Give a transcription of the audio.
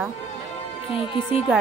कि किसी गाड़ी।